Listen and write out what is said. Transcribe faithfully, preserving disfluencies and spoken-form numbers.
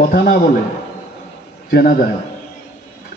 কথা না বলে চেনা যায় না।